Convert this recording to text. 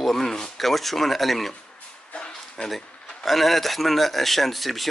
هو منه كاوتشو منه الومنيوم. هذه عندنا هنا تحت منا ال chaîne distribution.